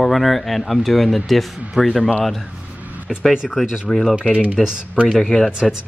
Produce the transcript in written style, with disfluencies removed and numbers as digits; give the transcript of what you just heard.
4Runner, and I'm doing the diff breather mod. It's basically just relocating this breather here that sits